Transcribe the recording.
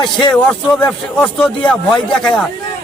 সে অস্ত্র দিয়া ভয় দেখায়া।